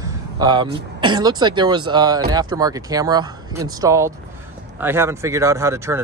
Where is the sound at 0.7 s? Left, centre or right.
Centre.